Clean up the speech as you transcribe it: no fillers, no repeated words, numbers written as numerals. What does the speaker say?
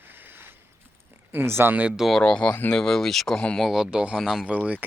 За недорого, невеличкого молодого нам велике.